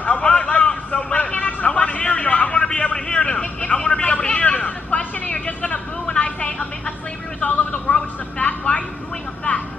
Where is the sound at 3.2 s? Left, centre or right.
Left.